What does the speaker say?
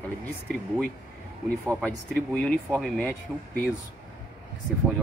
Ela distribui uniforme, para distribuir uniformemente o peso. Se você for